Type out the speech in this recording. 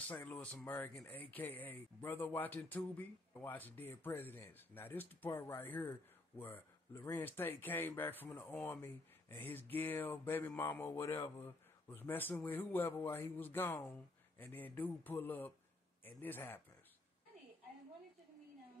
St. Louis American, aka Brother Watching Tubi, watching Dead Presidents. Now this the part right here where Larenz Tate came back from the army and his girl, baby mama, or whatever, was messing with whoever while he was gone, and then dude pull up and this happens. I wanted you to meet.